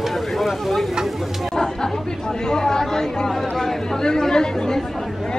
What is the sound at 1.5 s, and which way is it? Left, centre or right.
Chatter, left.